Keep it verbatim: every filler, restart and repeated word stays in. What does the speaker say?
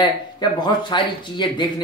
या बहुत सारी चीजें देखने।